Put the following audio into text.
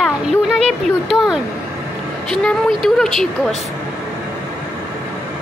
Luna de Plutón. Suena muy duro, chicos.